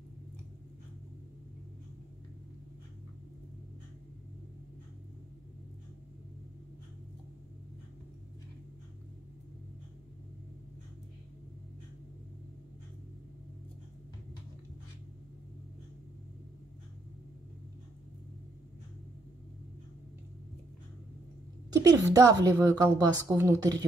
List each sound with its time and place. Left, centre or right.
21.7 s a woman's voice: centre